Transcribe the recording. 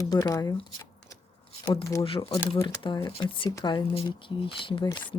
Убираю, одвожу, одвертаю, отсікаю на віки вічні весь.